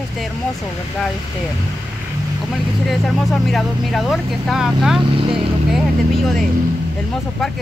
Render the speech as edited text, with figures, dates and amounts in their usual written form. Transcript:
Este hermoso, ¿verdad? ¿Cómo le quisiera ese hermoso mirador que está acá, de lo que es el desvío de hermoso parque.